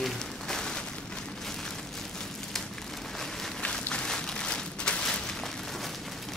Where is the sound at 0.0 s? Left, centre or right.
Centre.